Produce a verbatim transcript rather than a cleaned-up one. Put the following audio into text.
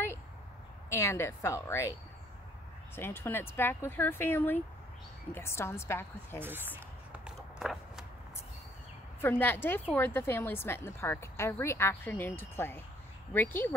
Right, and it felt right. So Antoinette's back with her family, and Gaston's back with his. From that day forward, the families met in the park every afternoon to play. Ricky